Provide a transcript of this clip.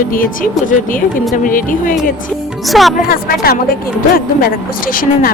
দিয়েছি, পুজো দিয়ে কিন্তু আমি রেডি হয়ে গেছি। সো আমার হাজব্যান্ড আমাকে কিন্তু একদম ব্যারাকপুর স্টেশনে।